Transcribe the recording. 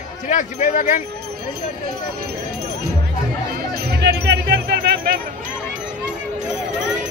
Shreyas, wave again. इधर इधर इधर इधर, मैम मैम।